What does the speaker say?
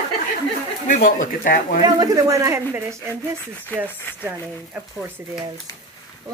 We won't look at that one. Yeah, look at the one I haven't finished. And this is just stunning. Of course it is.